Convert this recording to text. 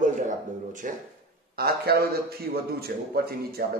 Double રેખા દોર્યો છે. આ ખ્યાલ હોય તો થી વધુ છે, ઉપરથી નીચે આપણે.